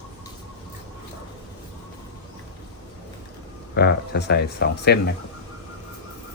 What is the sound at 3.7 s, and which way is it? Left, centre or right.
Speech, left.